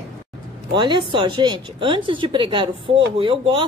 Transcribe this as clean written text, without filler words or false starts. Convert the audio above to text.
Olha só, gente, antes de pregar o forro, eu gosto